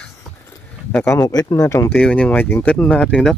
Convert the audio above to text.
Là có một ít nó trồng tiêu nhưng mà diện tích trên đất.